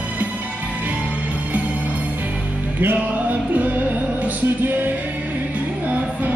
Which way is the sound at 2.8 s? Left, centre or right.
Right.